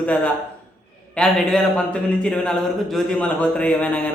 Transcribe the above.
జరుగుతుందా? 2019 నుంచి 24 వరకు జ్యోతి మల్హోత్రా ఏమైనా కానీ.